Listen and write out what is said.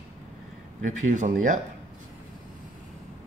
It appears on the app.